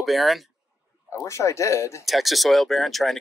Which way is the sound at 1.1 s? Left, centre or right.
Left.